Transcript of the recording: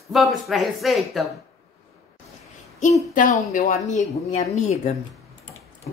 Vamos para a receita? Então, meu amigo, minha amiga,